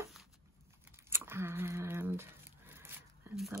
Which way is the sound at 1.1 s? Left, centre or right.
Right.